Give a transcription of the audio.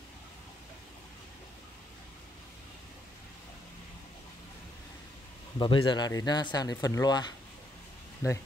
Và bây giờ là sang đến phần loa. Đây.